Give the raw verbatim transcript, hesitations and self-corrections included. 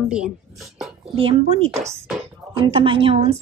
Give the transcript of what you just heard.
Bien, bien bonitos. En tamaño once.